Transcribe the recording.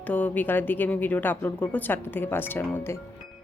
তো বিকালের দিকে আমি ভিডিওটা আপলোড করবো 4টা থেকে 5টার মধ্যে।